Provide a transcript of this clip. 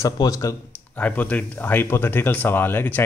Suppose कल hypothetical सवाल है कि।